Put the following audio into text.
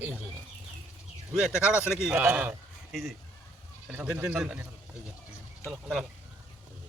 দুই একটা খাবার আছে নাকি? এই যে। দেন দেন দেন। এই যে। চলো। চলো।